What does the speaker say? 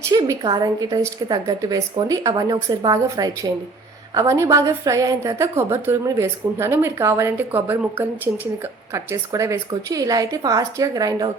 మీ కారానికి టేస్ట్కి తగ్గట్టు వేసుకోండి. అవన్నీ ఒకసారి బాగా ఫ్రై చేయండి. అవన్నీ బాగా ఫ్రై అయిన తర్వాత కొబ్బరి తురుముని వేసుకుంటున్నాను. మీరు కావాలంటే కొబ్బరి ముక్కల్ని చిన్న చిన్న కట్ చేసి కూడా వేసుకోవచ్చు. ఇలా అయితే ఫాస్ట్గా గ్రైండ్.